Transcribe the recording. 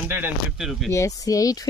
150 rupees. Yes, 8.